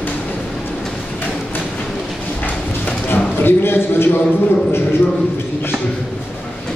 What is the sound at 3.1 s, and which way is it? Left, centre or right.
A man's voice, left.